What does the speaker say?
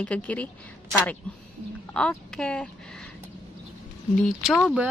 Ke kiri, tarik. Oke. Dicoba.